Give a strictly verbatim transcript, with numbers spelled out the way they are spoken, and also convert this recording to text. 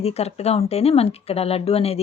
ఇది కరెక్ట్గా ఉంటేనే మనకి ఇక్కడ లడ్డు అనేది.